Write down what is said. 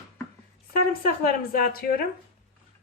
Sarımsaklarımızı atıyorum.